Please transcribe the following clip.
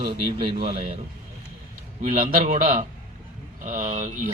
దీంట్లో ఇన్వాల్వ్ అయ్యారు. వీళ్ళందరూ కూడా ఈ